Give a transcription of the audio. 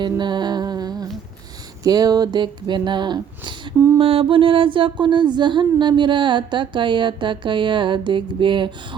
না, কেউ দেখবে না। মা বোনেরা, যখন জাহান্নামীরা তাকায়া তাকায়া দেখবে,